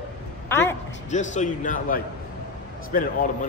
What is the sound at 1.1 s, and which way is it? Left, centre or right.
Speech, left.